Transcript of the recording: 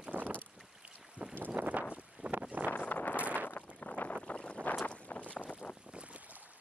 (no speech)